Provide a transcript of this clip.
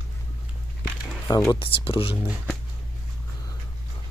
А вот эти пружины.